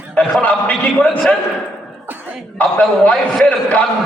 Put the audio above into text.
এখন আপনি কি করেছেন? আপনার ওয়াইফের কান।